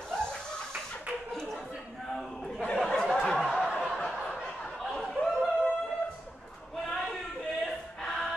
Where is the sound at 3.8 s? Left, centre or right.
Centre.